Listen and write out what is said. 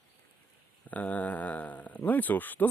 No i cóż, do